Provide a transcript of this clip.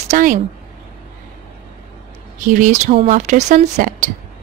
Time. He reached home after sunset.